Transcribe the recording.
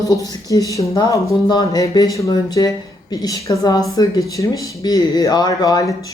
32 yaşında, bundan 5 yıl önce bir iş kazası geçirmiş, bir ağır bir alet.